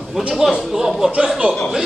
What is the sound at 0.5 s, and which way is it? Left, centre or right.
Speech, centre.